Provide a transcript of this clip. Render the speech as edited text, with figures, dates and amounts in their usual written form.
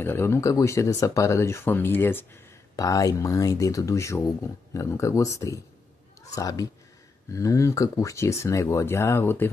Galera? Eu nunca gostei dessa parada de famílias, pai, mãe dentro do jogo. Eu nunca gostei, sabe? Nunca curti esse negócio de, ah, vou ter.